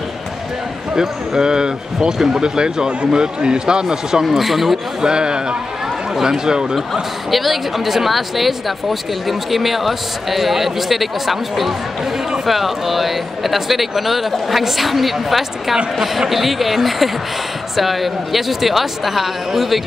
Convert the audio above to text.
Yep. Forskellen på det Slagelse, du mødte i starten af sæsonen og så nu, hvordan ser du det? Jeg ved ikke, om det er så meget Slagelse, der er forskel. Det er måske mere os, at vi slet ikke var sammenspillet før, og at der slet ikke var noget, der hang sammen i den første kamp i ligaen. Så jeg synes, det er os, der har udviklet.